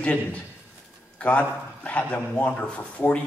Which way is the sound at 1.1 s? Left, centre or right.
Left.